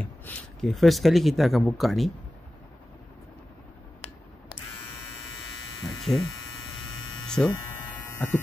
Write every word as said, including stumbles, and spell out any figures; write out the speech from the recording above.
Okay, first kali kita akan buka ni. Okay. So, aku